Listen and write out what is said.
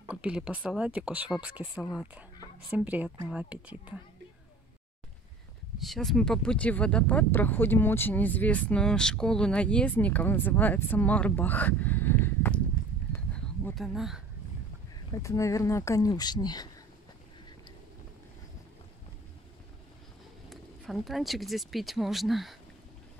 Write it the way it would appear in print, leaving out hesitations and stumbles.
Купили по салатику, швабский салат. Всем приятного аппетита. Сейчас мы по пути в водопад проходим очень известную школу наездников, называется Марбах. Вот она. Это, наверное, конюшни. Фонтанчик здесь пить можно.